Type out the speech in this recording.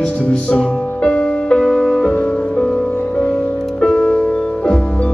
To this song.